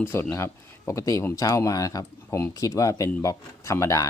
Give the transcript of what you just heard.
สุดนะครับ ปกติผมเช่ามานะครับ ผมคิดว่าเป็นบล็อกธรรมดา